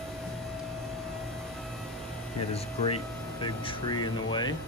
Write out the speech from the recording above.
Yeah, this great big tree in the way.